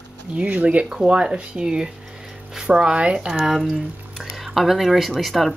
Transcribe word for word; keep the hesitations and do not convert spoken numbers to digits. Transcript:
Usually get quite a few fry. Um, I've only recently started